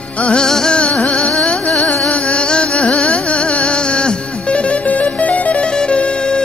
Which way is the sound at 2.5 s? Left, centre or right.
Left.